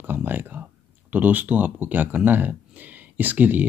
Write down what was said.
काम आएगा। तो दोस्तों, आपको क्या करना है, इसके लिए।